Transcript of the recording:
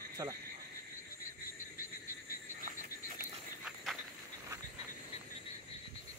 चला.